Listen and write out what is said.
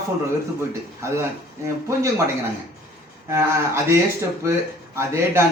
பண்ணுறோம், வெறுத்து போயிட்டு. அதுதான் புரிஞ்சுக்க மாட்டேங்கிறாங்க. அதே ஸ்டெப்பு, அதே டான்ஸ்.